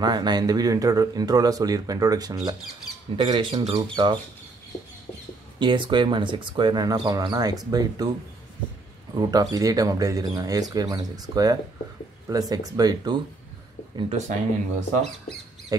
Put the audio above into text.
நான் இந்த வீடியோ இன்ட்ரோவில் சொல்லியிருப்பேன், இன்ட்ரோடக்ஷனில் integration root of a square minus x ஸ்கொயர்னா என்ன ஃபார்முலானா x by 2 root of இதே டைம் அப்படியே எழுதிருங்க, a square minus x square plus x by 2 into sine inverse of.